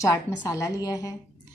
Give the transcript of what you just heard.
चाट मसाला लिया है।